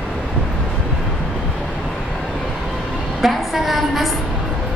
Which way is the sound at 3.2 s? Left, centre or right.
Centre.